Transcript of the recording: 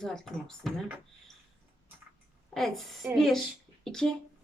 Düzelttim hepsini. Evet. Evet. 1, 2,